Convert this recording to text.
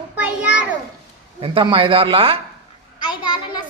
36. ఎంతమ్మా ఐదార్లా? ఐదార్ల.